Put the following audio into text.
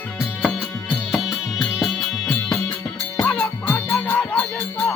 அட பாட்டனாராஜன்.